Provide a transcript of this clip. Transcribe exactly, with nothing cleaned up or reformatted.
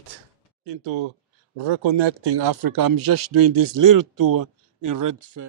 Into reconnecting Africa. I'm just doing this little tour in Red Fair.